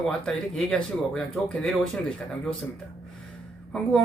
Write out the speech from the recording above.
왔다 이렇게 얘기하시고 그냥 좋게 내려오시는 것이 가장 좋습니다.